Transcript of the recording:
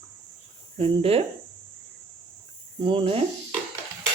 2, 3.